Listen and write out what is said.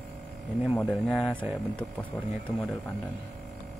Ini modelnya saya bentuk fosfornya itu model pandan.